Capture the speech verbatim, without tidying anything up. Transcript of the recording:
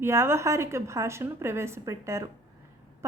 వ్యావహారిక భాషను ప్రవేశపెట్టారు.